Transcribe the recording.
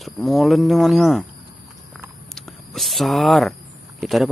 Truk molen tengok nih ha. Besar. Kita dapat.